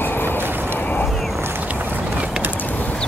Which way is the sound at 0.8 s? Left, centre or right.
Left.